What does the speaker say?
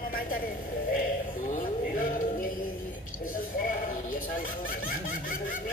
Pacar ya? Iya, San.